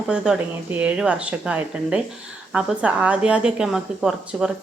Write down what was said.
അപ്പോൾ ഇത് തുടങ്ങിയിട്ട് 7 വർഷമൊക്കെ ആയിട്ടുണ്ട്. അപ്പോൾ ആദ്യമൊക്കെ നമുക്ക് കുറച്ച് കുറച്ച്.